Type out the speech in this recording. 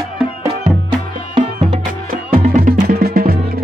(no speech)